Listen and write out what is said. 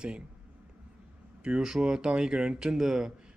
Thing。比如说，当一个人真的。